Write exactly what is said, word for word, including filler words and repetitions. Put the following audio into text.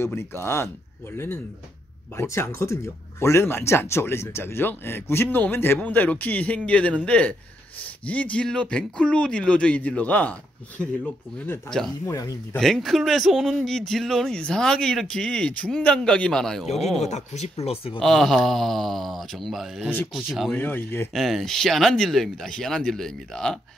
보니까 원래는 많지 않거든요. 원래는 많지 않죠. 원래 진짜 그죠? 예, 구십 넘으면 대부분 다 이렇게 생겨야 되는데 이 딜러 뱅클로 딜러죠. 이 딜러가 이 딜러 보면은 다 이 모양입니다. 뱅클로에서 오는 이 딜러는 이상하게 이렇게 중단각이 많아요. 여기 있는 거 다 구십 플러스거든요. 아하, 정말 구십, 구십오예요 이게. 예, 희한한 딜러입니다. 희한한 딜러입니다.